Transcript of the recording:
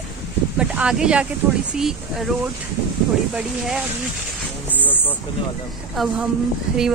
But आगे जाके थोड़ी सी रोड थोड़ी बड़ी है अभी। अब हम रिवर।